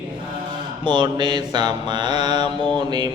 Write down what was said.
มุนิสมามุนิ